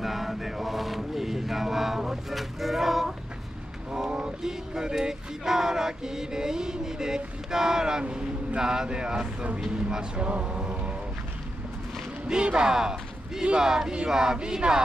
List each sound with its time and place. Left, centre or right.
0.0 s a sound: centre
4.4 s male singing: centre
7.5 s speech: centre
12.3 s speech: right